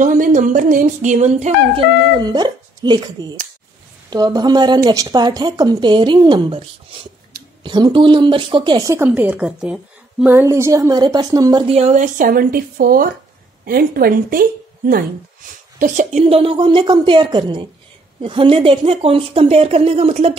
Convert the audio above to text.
जो हमें number names given थे उनके हमने नंबर लिख दिए। तो अब हमारा नेक्स्ट पार्ट है कंपेयरिंग नंबर्स। हम टू नंबर्स को कैसे कंपेयर करते हैं? मान लीजिए हमारे पास नंबर दिया हुआ है 74 एंड 29, तो इन दोनों को हमने कंपेयर करना है। हमने देखना है कौन सी कंपेयर करने का मतलब।